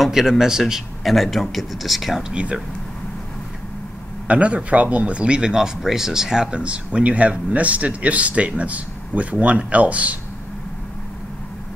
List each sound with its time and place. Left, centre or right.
0.0 s speech: centre
2.2 s speech: right
4.3 s speech: right
6.6 s speech: right